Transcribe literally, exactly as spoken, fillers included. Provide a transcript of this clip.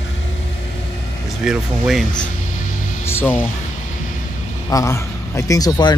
It's beautiful wings. So uh, I think so far.